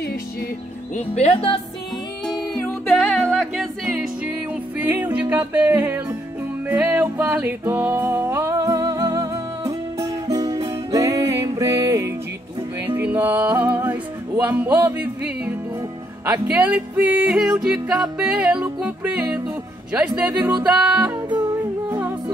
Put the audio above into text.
Existe um pedacinho dela que existe, um fio de cabelo no meu paletó. Lembrei de tudo entre nós, o amor vivido, aquele fio de cabelo comprido já esteve grudado em nosso.